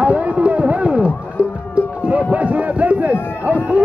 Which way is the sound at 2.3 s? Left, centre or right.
Right.